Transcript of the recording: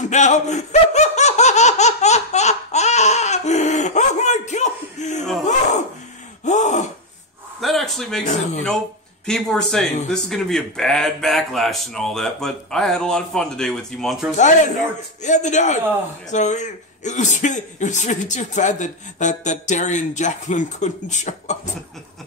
Now. Oh my god! Oh. That actually makes it, you know, people were saying this is going to be a bad backlash and all that, but I had a lot of fun today with you, Montrose. Yeah, the dog. So it was really too bad that Terry and Jacqueline couldn't show up.